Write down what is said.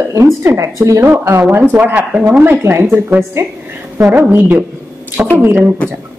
Instant actually, you know, once what happened, one of my clients requested for a video of a Veeran Puja.